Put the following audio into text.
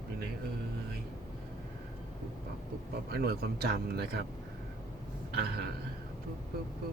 อยู่ไหนเอ่ย ปุ๊บปั๊บปุ๊บปั๊บหน่วยความจำนะครับ อ่าฮะปุ๊บปุ๊บปุ๊บ